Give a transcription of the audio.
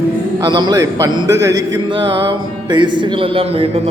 നമ്മളെ പണ്ട് കഴിക്കുന്ന ആ ടേസ്റ്റുകളെല്ലാം വീണ്ടും.